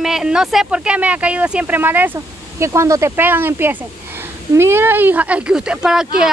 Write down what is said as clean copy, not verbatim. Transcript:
No sé por qué me ha caído siempre mal eso, que cuando te pegan empiecen. Mira, hija, es que usted, ¿para qué?